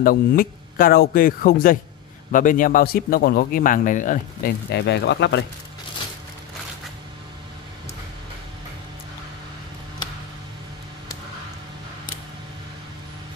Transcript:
Đồng mic karaoke không dây. Và bên nhà em bao ship nó còn có cái màng này nữa này. Đây, để về các bác lắp vào đây.